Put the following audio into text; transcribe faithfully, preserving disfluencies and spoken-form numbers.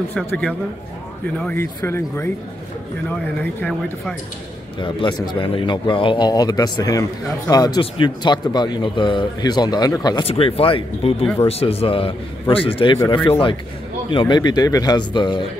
Himself together. You know, he's feeling great, you know, and he can't wait to fight. Yeah, blessings, man. You know, all, all, all the best to him. Uh, just you talked about, you know, the he's on the undercard. That's a great fight, Boo Boo Yeah. versus uh, versus Oh, yeah, David. I feel fight. like, you know, maybe David has the.